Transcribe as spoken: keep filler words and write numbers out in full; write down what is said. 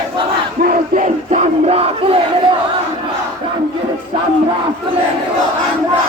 মোদির চামড়া তুলে নেব, গান্ধীর চামড়া তুলে নেব আমরা।